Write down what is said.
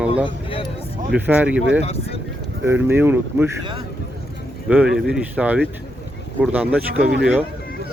Allah. Lüfer gibi ölmeyi unutmuş. Böyle bir istavrit buradan da çıkabiliyor.